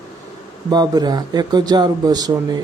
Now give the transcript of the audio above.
Babra 1200.